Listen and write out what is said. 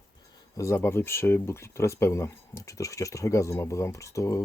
zabawy przy butli, która jest pełna. Czy też chociaż trochę gazu ma, bo tam po prostu.